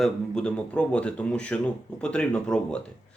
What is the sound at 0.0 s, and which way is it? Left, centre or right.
Speech, centre.